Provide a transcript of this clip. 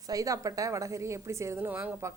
சைதாப்பேட்டை வடகறி எப்படி செய்கிறதுன்னு வாங்க பார்க்கலாம்.